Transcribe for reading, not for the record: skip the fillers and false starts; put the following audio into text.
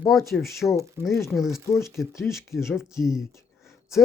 Бачив, що нижні листочки трішки жовтіють. Це